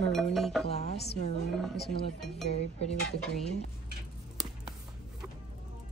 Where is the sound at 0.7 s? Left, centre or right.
Left.